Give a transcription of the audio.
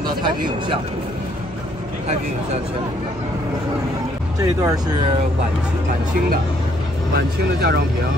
到太平有巷，太平有巷乾隆的。这一段是晚清的嫁妆屏。